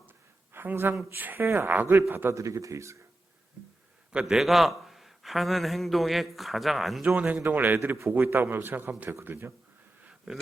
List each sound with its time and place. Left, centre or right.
0.5 s speech: right
1.4 s a man's voice: right
2.3 s speech: right
4.3 s a man's voice: centre
7.0 s a man's voice: right
10.3 s speech: centre